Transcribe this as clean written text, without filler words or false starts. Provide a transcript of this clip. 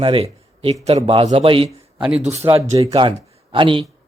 एक तर बाजाबाई आणि दुसरा जयकांत. आणि